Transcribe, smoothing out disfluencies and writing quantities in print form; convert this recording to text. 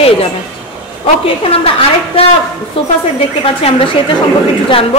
পেয়ে যাবেন। ওকে, এখানে আমরা আরেকটা সোফা সেট দেখতে পাচ্ছি, আমরা সেটা সম্পর্কে একটু জানবো।